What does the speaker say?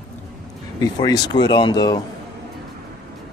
Before you screw it on though,